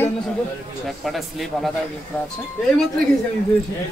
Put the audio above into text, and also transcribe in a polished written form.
Back পার্টের sleeve আলাদা করা আছে।